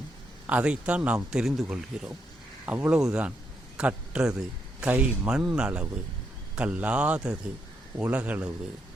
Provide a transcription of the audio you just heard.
அதைத்தான் நாம் தெரிந்து கொள்கிறோம். அவ்வளவுதான். கற்றது கை மண் அளவு, கல்லாதது உலகளவு.